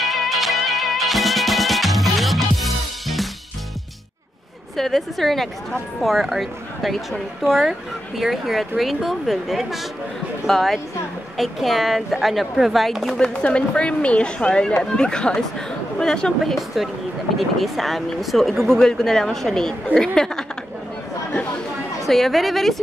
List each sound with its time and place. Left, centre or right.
0.0 s music: centre
4.7 s speech: centre
13.4 s a woman's voice: centre
16.5 s speech: centre
22.0 s speech: centre